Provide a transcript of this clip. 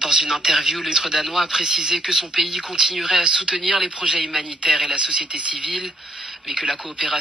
Dans une interview, le ministre danois a précisé que son pays continuerait à soutenir les projets humanitaires et la société civile, mais que la coopération